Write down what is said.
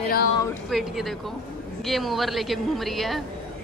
मेरा आउटफिट ये देखो, गेम ओवर लेके घूम रही है।